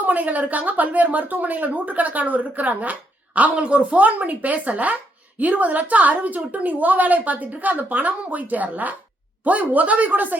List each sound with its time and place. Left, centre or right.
0.0 s a woman's voice: right